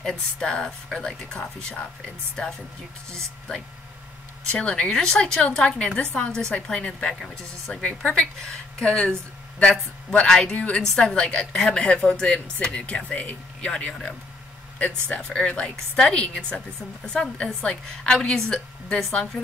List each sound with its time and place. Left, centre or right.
0.0 s speech: centre
3.1 s a woman's voice: centre
15.2 s speech: centre